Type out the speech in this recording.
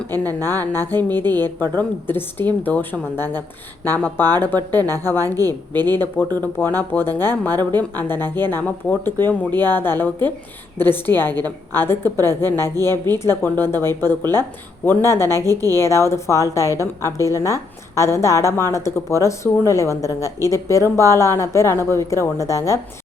என்னென்னா நகை மீது ஏற்படுற திருஷ்டியும் தோஷம் வந்தாங்க. நாம் பாடுபட்டு நகை வாங்கி வெளியில் போட்டுக்கிட்டு போனால் போதுங்க, மறுபடியும் அந்த நகையை நாம் போட்டுக்கவே முடியாத அளவுக்கு திருஷ்டி ஆகிடும். அதுக்கு பிறகு நகையை வீட்டில் கொண்டு வந்து வைப்பதுக்குள்ளே ஒன்று அந்த நகைக்கு ஏதாவது ஃபால்ட் ஆகிடும், அப்படி இல்லைன்னா அது வந்து அடமானத்துக்கு போகிற சூழ்நிலை வந்துடுங்க. இது பெரும்பாலான பேர் அனுபவிக்கிற ஒன்று தாங்க.